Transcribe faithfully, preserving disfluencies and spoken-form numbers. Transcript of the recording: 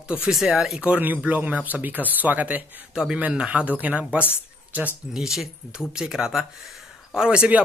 तो फिर से यार एक और न्यू ब्लॉग में आप सभी का स्वागत है। तो अभी मैं नहा धो के ना बस जस्ट नीचे धूप सेक रहा था, और वैसे भी।